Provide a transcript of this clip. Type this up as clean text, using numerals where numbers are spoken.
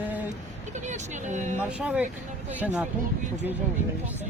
Niekoniecznie, ale Marszałek Senatu powiedział, że jest.